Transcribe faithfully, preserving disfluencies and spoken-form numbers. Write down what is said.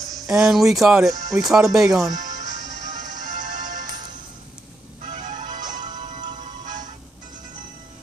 And we caught it. We caught a Bagon.